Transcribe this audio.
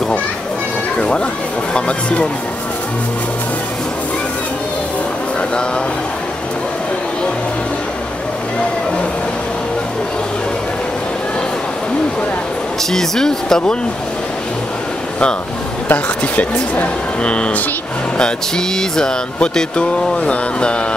Grand. Donc voilà, on fera un maximum. Voilà. チーズ多分 tartiflette. Cheese and potatoes and.